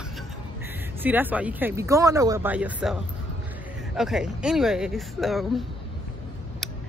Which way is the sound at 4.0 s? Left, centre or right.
Centre.